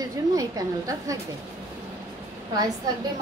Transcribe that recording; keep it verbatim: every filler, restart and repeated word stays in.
জন্য এই প্যানেলটা থাকবে। প্রাইস থাকবে।